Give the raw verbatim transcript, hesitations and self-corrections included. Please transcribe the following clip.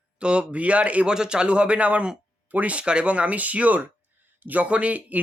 তো ভিআর এবছর চালু হবে না আমার পরিষ্কার, এবং আমি শিওর যখনই।